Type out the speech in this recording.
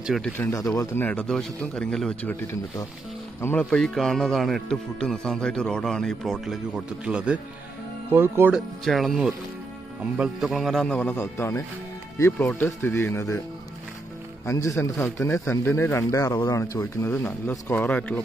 വെച്ച് കെട്ടിയിട്ടുണ്ട്. അതുപോലെ തന്നെ ഇടതുവശത്തും കരിങ്കല്ല് വെച്ച് കെട്ടിയിട്ടുണ്ട് കേട്ടോ. നമ്മളിപ്പോൾ ഈ കാണുന്നതാണ് 8 ഫുട്ട് നിസാൻ സൈറ്റ് റോഡാണ് ഈ പ്ലോട്ടിലേക്ക് കൊടുത്തിട്ടുള്ളത്. കോഴിക്കോട് ചേളന്നൂർ അമ്പലത്തുകുളങ്ങര എന്ന് പറഞ്ഞ സ്ഥലത്താണ് ഈ പ്ലോട്ട് സ്ഥിതി ചെയ്യുന്നത്. 5 സെന്റ് സ്ഥലത്തിന് സെന്റിന് 2.60 ചോദിക്കുന്നത്. നല്ല സ്ക്വയർ ആയിട്ടുള്ള